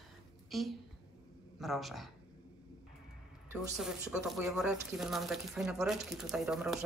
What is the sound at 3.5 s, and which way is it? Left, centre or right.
Speech, centre.